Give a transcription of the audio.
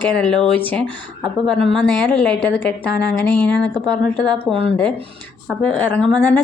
ചോദിച്ചേ. അപ്പോൾ പറഞ്ഞു ഉമ്മ നേരമില്ലായിട്ട് അത് കെട്ടാൻ അങ്ങനെ ഇങ്ങനെയാന്നൊക്കെ പറഞ്ഞിട്ട് ഇതാ പോകുന്നുണ്ട്. അപ്പോൾ ഇറങ്ങുമ്പോൾ തന്നെ.